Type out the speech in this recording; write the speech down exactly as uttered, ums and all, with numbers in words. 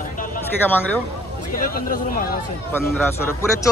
इसके क्या मांग रहे हो? इसके भाई पंद्रह सौ मांग रहा हूँ। पंद्रह सौ रुपये पूरे।